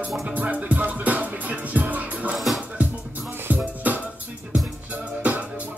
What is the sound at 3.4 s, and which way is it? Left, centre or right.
Music, right.